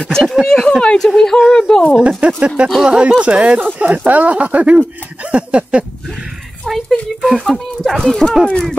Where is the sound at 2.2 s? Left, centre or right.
Right.